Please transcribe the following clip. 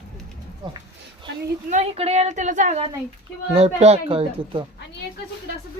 आणि इथनं इकडे यायला त्याला जागा नाही. ही बघा, नाही, पॅक आहे इथं. तिथं. आणि एकच इकडं असं.